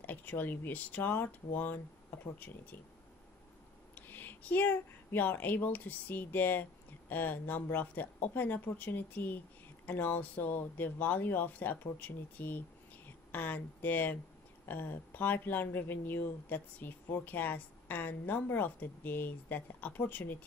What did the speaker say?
Actually we start one opportunity. Here we are able to see the number of the open opportunity and also the value of the opportunity and the pipeline revenue that we forecast and number of the days that the opportunity.